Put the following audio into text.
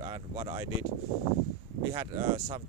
And what I did, we had some.